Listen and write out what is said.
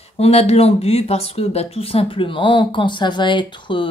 On a de l'embu parce que tout simplement, quand ça va être